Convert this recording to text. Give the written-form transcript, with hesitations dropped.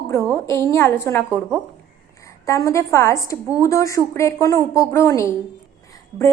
উপগ্রহ এই নিয়ে আলোচনা করব। তার মধ্যে ফার্স্ট, বুধ ও শুক্রের কোনো উপগ্রহ নেই।